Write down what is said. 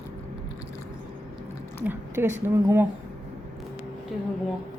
না, ঠিক আছে, তুমি ঘুমাও, ঠিক আছে, ঘুমাও।